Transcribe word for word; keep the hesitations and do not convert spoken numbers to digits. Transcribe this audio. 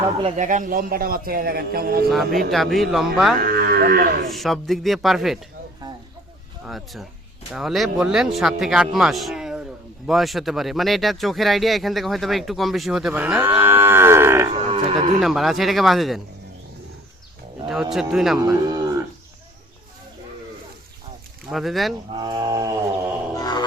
সবগুলো দেখান, লম্বাটা বাচ্চা দেখান কেমন আছে। নাভি টাভি লম্বা সব দিক দিয়ে পারফেক্ট। হ্যাঁ। আচ্ছা, তাহলে বললেন সাত থেকে আট মাস হ্যাঁ, ওইরকম বয়স হতে পারে। মানে এটা চোখের আইডিয়া, এখান থেকে হয়তো বা একটু কম বেশি হতে পারে না? আচ্ছা, এটা দুই নাম্বার। আচ্ছা, এটাকে বাঁধে দেন। এটা হচ্ছে দুই নাম্বার, বাঁধে দেন।